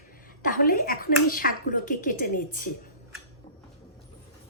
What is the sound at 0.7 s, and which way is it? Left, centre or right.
Speech, left.